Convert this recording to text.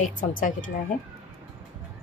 1 चमचा घेतला आहे.